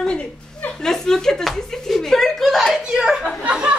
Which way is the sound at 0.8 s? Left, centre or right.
Centre.